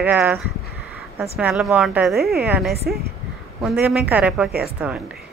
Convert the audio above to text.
Smell బాగుంటుంది అనేసి ముందుగా మేము కరివేపాకు వేస్తామండి.